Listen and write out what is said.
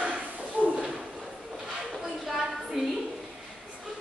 Oigan. Sí.